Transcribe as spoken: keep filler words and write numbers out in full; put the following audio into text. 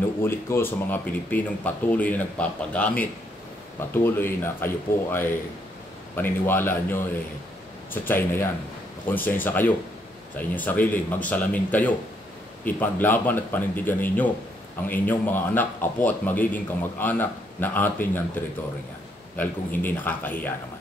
Inuulit ko sa mga Pilipinong patuloy na nagpapagamit, patuloy na kayo po ay paniniwala nyo eh, sa China yan. Makonsensya kayo sa inyong sarili, magsalamin kayo, ipaglaban at panindigan ninyo ang inyong mga anak, apo at magiging kamag-anak na atin yung teritoryo niya. Dahil kung hindi, nakakahiya naman.